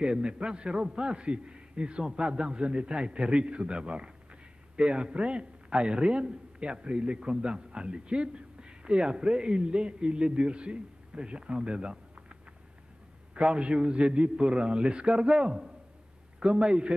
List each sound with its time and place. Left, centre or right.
0.0 s a man's voice: right
13.3 s a man's voice: right